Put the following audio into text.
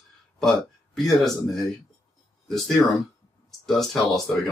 But be that as it may, this theorem does tell us that we can